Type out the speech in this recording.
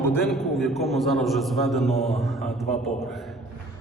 Будинку, в якому зараз вже зведено два поверхи.